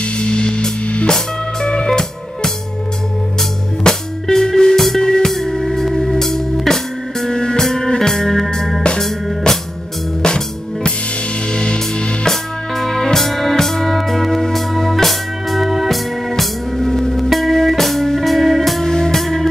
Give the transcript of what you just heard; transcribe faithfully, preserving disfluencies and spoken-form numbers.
(no speech)